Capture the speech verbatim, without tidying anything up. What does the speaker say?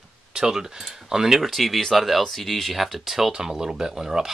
Tilted. On the newer T Vs, a lot of the L C Ds, you have to tilt them a little bit when they're up.